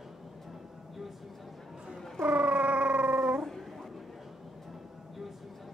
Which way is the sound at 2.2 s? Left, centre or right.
Right.